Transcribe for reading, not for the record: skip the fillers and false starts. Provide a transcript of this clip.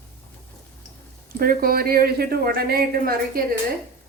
ഇപ്പോൾ കോരി ഒഴിച്ചിട്ട് ഉടനെ ഇട്ട് മറിക്കരുത്.